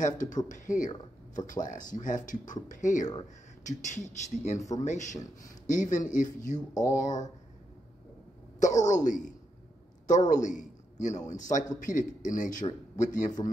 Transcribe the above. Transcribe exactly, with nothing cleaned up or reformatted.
Have to prepare for class. You have to prepare to teach the information. Even if you are thoroughly, thoroughly, you know, encyclopedic in nature with the information.